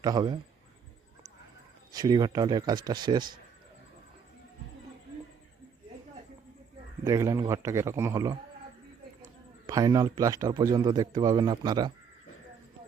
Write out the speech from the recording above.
হবে। সিঁড়ি ঘরটা হলে কাজটা শেষ। দেখলেন ঘরটা কীরকম হলো। ফাইনাল প্লাস্টার পর্যন্ত দেখতে পাবেন আপনারা।